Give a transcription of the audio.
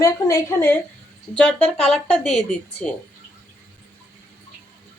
আমি এখন এখানে জর্দার কালারটা দিয়ে দিচ্ছি।